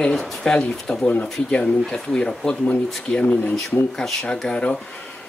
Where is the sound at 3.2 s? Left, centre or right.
Left.